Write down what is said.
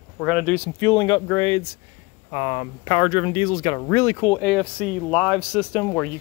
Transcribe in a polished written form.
We're gonna do some fueling upgrades. Powerdriven Diesel's got a really cool AFC live system where you